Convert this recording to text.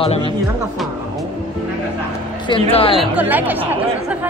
อะไรไหม มีนั่งกับสาว เสียใจ กดไลค์กดแชร์กด subscribe.